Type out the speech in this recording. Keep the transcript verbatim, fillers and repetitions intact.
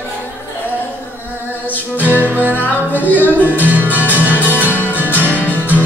That's from it when I'm with you.